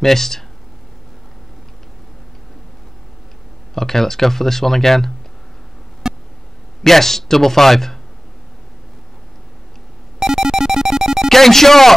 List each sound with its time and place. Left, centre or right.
0.0 s speech: centre
3.7 s speech: centre
6.0 s a sound: centre
6.8 s speech: centre
10.1 s cacophony: centre
11.2 s speech: centre